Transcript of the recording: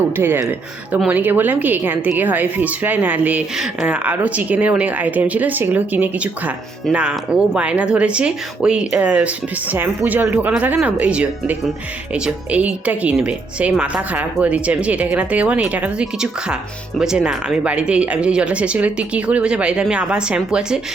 উঠে যাবে। তো মণিকে বললাম কি এখান থেকে হয় ফিশ ফ্রাই, নাহলে আরও চিকেনের অনেক আইটেম ছিল, সেগুলো কিনে কিছু খা। না, ও বায়না ধরেছে ওই শ্যাম্পু জল ঢোকানো থাকে না, এই যে দেখুন, এই যে এইটা কিনবে, সেই মাথা খারাপ করে দিচ্ছে। আমি এটা কেনার থেকে বল এই টাকাতে তুই কিছু খা। বলছে না, আমি বাড়িতে, আমি যে জলটা শেষ হয়ে গেলে তুই কী করবি? বলছে বাড়িতে আমি আবার শ্যাম্পু আছে।